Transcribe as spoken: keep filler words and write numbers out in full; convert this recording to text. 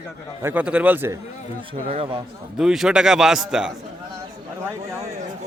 ভাই কত করে বলছে? দুশো টাকা বাস্তা। দুইশো টাকা বাস্তা।